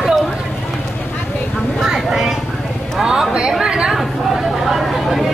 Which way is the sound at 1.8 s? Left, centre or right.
Centre.